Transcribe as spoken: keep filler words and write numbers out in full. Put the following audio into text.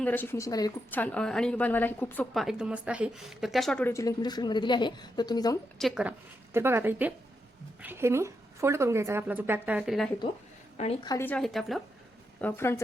सुंदर अशी फिनिशिंग आलेली, खूप छान आणि बनवायलाही खूप सोपा, एकदम मस्त आहे. तर त्या शॉर्ट व्हिडिओची लिंक मी डिस्क्रिप्शनमध्ये दिली आहे, तर तुम्ही जाऊन चेक करा. तर बघा, आता इथे हे मी फोल्ड करून घ्यायचा आहे आपला जो बॅग तयार केलेला आहे तो, आणि खाली जे आहे ते आपलं फ्रंटचं.